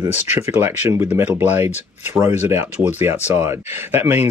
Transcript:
The centrifugal action with the metal blades throws it out towards the outside. That means